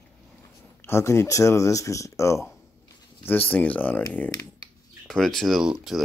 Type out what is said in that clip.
How can you tell if this piece? Oh, this thing is on right here. Put it to the